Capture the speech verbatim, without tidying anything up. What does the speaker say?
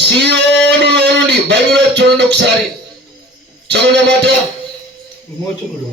సీయోనులో నుండి. బైబిల్లో చూడండి ఒకసారి, చదవండి మాట. విమోచకుడు.